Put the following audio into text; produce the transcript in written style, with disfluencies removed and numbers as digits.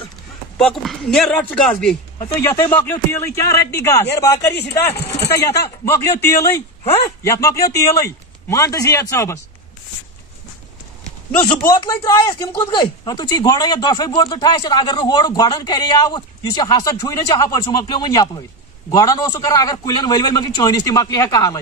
پَکھ، نیر رَٹ ژٕ گاسہٕ بیٚیہِ۔ ہتو یَتھے مۄکلیو تیٖلٕے، کیٛاہ رَٹنی گاسہٕ؟ نیر بہٕ کَرٕ یہِ سٹارٹ۔ ہتو یَتھ مۄکلیو تیٖلٕے۔ ہاں؟ یَتھ مۄکلیو تیٖلٕے۔ مان تہٕ زید صٲبَس۔ نہ، زٕ بوتلے ترٛایَس، تِم کوٚت گٔے؟ ہتو ژےٚ گۄڈے یَتھ دۄشوے بوتلہٕ ٹھاسِتھ، اگر نہٕ ہورٕ گۄڈَن کَرے آوُتھ، یُس یہِ حسد چھُے نا ژےٚ ہُپٲرۍ، سُہ مۄکلیو وۄنۍ یَپٲرۍ۔ گۄڈَن اوسُکھ کران، اگر کُلٮ۪ن ؤلۍ ؤلۍ مۄکلہِ، چٲنِس تہِ مۄکلہِ ہا کالَے۔